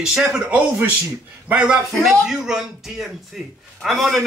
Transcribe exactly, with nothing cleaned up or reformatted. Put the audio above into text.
Shepherd over sheep. My raps will make you run D M T. I'm on a